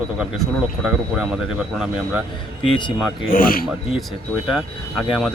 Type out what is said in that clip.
গতকালকে 16 লক্ষ টাকার উপরে আমাদের এবার প্রণামী আমরা পেয়েছি, মাকে দিয়েছে। তো এটা আগে আমাদের।